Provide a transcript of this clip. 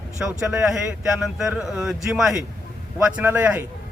शौचालय आहे, त्यानंतर जिम आहे, वाचनालय आहे.